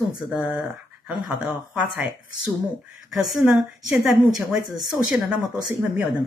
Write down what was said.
种植的很好的花材树木。可是呢，现在目前为止受限了那么多，是因为没有人。